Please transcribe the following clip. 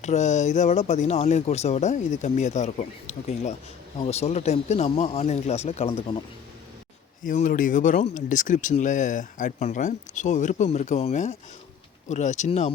இதை விட பார்த்திங்கன்னா ஆன்லைன் கோர்ஸை விட இது கம்மியாக தான் இருக்கும். ஓகேங்களா? அவங்க சொல்கிற டைமுக்கு நம்ம ஆன்லைன் கிளாஸில் கலந்துக்கணும். இவங்களுடைய விவரம் டிஸ்கிரிப்ஷனில் ஆட் பண்ணுறேன். ஸோ விருப்பம் இருக்கவங்க ஒரு சின்ன.